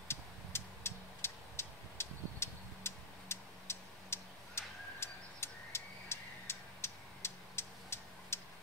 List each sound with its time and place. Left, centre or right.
0.1 s vehicle: left